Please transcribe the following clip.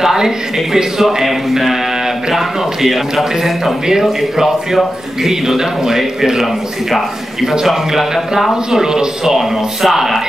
E questo è un brano che rappresenta un vero e proprio grido d'amore per la musica. Gli facciamo un grande applauso, loro sono Sara.